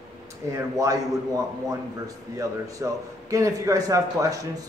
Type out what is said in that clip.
and why you would want one versus the other. So again, if you guys have questions,